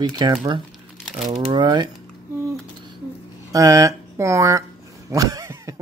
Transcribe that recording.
Camper. All right.